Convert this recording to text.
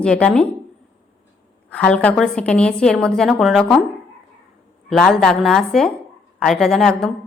যে এটা আমি হালকা করে সেঁকে নিয়েছি, এর মধ্যে যেন কোনো রকম লাল দাগ না আসে, আর এটা যেন একদম।